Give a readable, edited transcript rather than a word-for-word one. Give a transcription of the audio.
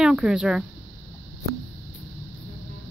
Down, Cruiser.